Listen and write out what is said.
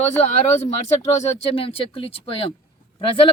ఆ రోజు మరుసటి రోజు వచ్చే మేము చెక్కులు ఇచ్చిపోయాం. ప్రజల.